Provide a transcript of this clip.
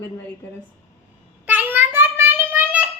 મગજમારી કરસ? તારી મગજમારી મને.